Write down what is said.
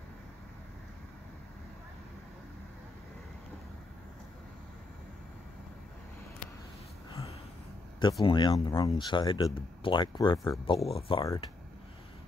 Definitely on the wrong side of the Black River Boulevard.